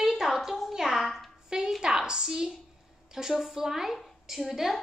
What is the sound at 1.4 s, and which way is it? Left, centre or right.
A woman's voice, centre.